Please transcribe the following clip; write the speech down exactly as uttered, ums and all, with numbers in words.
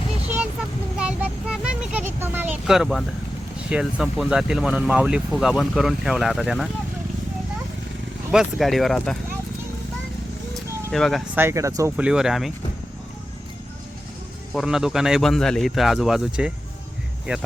Shell संपून जाईल बंद कर ना, मी करीत तुम्हाला. कर बंद. शेल संपून जातील म्हणून माऊली फुगा बंद करून ठेवला आता त्यांना. बस गाडीवर आता. हे बघा, सायकडा चौफुलीवर आहे आम्ही. पूर्ण दुकानही बंद झाले इथं आजूबाजूचे. येता.